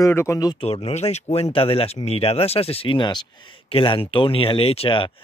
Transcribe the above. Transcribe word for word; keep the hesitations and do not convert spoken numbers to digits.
Euroconductor, ¿no os dais cuenta de las miradas asesinas que la Antonia le echa?